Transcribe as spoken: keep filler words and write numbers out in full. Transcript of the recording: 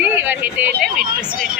এবার হেঁটে হেঁটে মেট্রো স্টেশন।